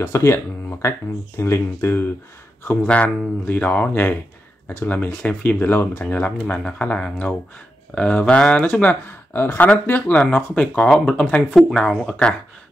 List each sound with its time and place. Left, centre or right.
0.0 s speech: left
1.4 s speech: left
2.6 s speech: centre
9.3 s speech: left